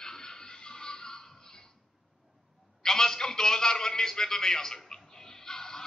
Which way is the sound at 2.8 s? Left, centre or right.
Centre.